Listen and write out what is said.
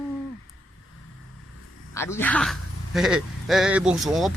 หาดูยากเฮ้ยเฮ้ยบวงสรวง